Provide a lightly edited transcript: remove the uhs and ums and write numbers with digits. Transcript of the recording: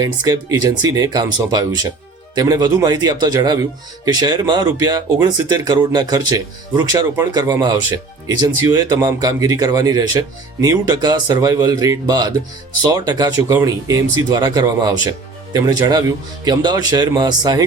Landscape એજન્સીને કામ સોંપાયું છે. તેમણે વધુ માહિતી આપતા જણાવ્યું કે શહેરમાં રૂપિયા 69 કરોડના ખર્ચે વૃક્ષારોપણ કરવામાં આવશે. એજન્સીઓએ તમામ કામગીરી કરવાની રહેશે. 90% સર્વાઈવલ રેટ બાદ 100% ચૂકવણી એએમસી દ્વારા કરવામાં આવશે. તેમણે જણાવ્યું કે અમદાવાદ શહેરમાં 60